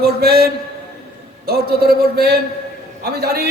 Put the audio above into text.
বসবেন, ধৈর্য ধরে বসবেন। আমি জানি।